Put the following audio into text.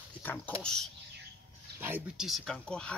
It can cause diabetes, it can cause high.